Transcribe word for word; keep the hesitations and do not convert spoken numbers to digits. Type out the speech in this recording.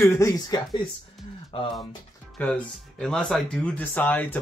To these guys. Um, because unless I do decide to